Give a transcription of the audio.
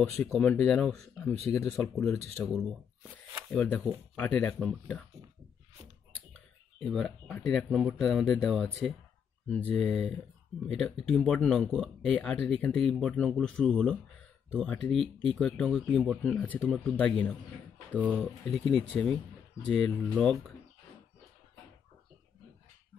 অবশ্যই কমেন্টে জানাও, আমি সেক্ষেত্রে সলভ করে দেওয়ার চেষ্টা করব। এবার দেখো 8-এর 1 নম্বরটা। এবার 8-এর 1 নম্বরটা আমাদের দেওয়া আছে যে এটা একটু ইম্পর্টেন্ট অঙ্ক। এই 8-এর এখান থেকে ইম্পর্টেন্ট অঙ্কগুলো শুরু হলো। তো 8-এরই এই কয়েকটা অঙ্ক একটু ইম্পর্টেন্ট আছে, তোমরা একটু দাগিয়ে নাও। তো লিখে নিচ্ছি আমি যে লগ।